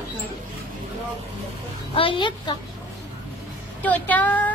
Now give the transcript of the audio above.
Olika. Tota.